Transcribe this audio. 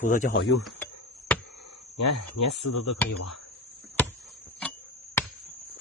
锄头就好用，你看连石头都可以挖。